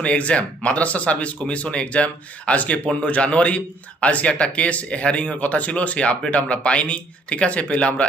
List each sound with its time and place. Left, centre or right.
0.0 s speech: left